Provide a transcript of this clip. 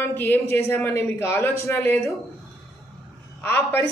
ఏం చేశామనే మీకు ఆలోచన లేదు. ఆ పరిస్థితి.